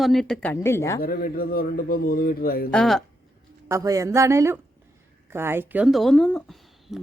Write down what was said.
പറഞ്ഞിട്ട് കണ്ടില്ല. 1.5 മീറ്റർ എന്ന് പറഞ്ഞിട്ട് ഇപ്പോൾ 3 മീറ്റർ ആയിരുന്നു. അപ്പോൾ എന്താണേലും കായ്ക്കുമെന്ന് തോന്നുന്നു.